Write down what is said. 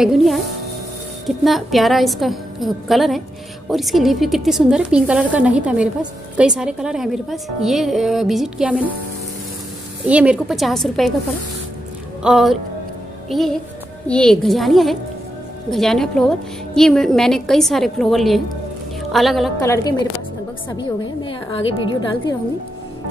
Begonia है, कितना प्यारा इसका कलर है और इसकी लीफ भी कितनी सुंदर है। पिंक कलर का नहीं था मेरे पास, कई सारे कलर है मेरे पास। ये विजिट किया मैंने, ये मेरे को 50 रुपए का पड़ा। और ये गजानिया है, गजानिया फ्लावर। ये मैंने कई सारे फ्लावर लिए हैं अलग अलग कलर के, मेरे पास लगभग सभी हो गए हैं। मैं आगे वीडियो डालती रहूँगी।